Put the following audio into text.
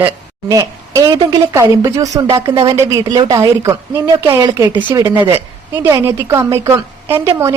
പിന്നെ ഏതെങ്കിലും കരിമ്പ് ജ്യൂസ് ഉണ്ടാക്കുന്നവന്റെ വീട്ടിലോട്ടായിരിക്കും നിന്നെയൊക്കെ അയാൾ കെട്ടിച്ചു വിടുന്നത്. നിന്റെ അനിയത്തിക്കും അമ്മയ്ക്കും എന്റെ മോനെ.